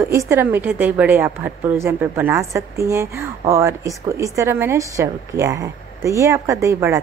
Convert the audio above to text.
तो इस तरह मीठे दही बड़े आप हर प्रोविज़न पे बना सकती हैं और इसको इस तरह मैंने सर्व किया है। तो ये आपका दही बड़ा।